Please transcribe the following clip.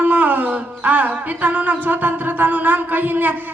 આ પિતાનું નામ સ્વતંત્રતાનું નામ કહીને.